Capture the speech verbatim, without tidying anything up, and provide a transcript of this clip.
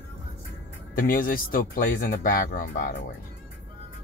The music still plays in the background, by the way.